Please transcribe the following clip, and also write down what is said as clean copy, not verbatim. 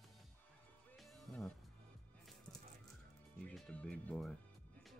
Oh. He's just a big boy.